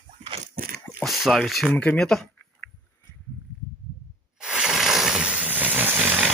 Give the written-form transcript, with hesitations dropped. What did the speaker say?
Оса від фірми Комета.